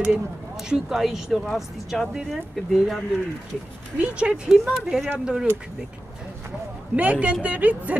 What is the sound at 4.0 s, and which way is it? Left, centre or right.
Speech, centre.